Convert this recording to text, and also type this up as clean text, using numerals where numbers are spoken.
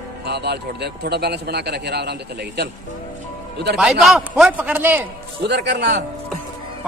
हाँ बाल छोड़ दे, थोड़ा बैलेंस बना कर रखे, राम राम से चलेगी। चल उधर भाई ओए पकड़ ले, उधर करना।